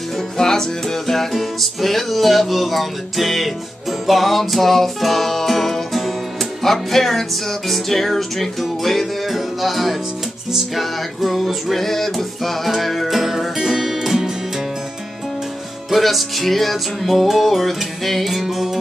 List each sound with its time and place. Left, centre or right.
0.4 s music: centre
15.9 s music: centre